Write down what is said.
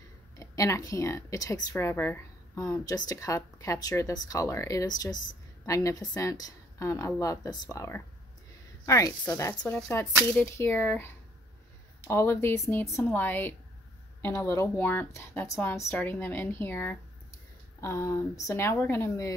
And I can't. It takes forever just to capture this color. It is just magnificent. I love this flower. All right, so that's what I've got seeded here. All of these need some light and a little warmth. That's why I'm starting them in here. So now we're going to move.